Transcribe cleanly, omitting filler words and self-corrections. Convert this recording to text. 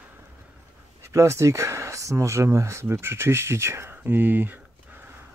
Plastik możemy sobie przeczyścić i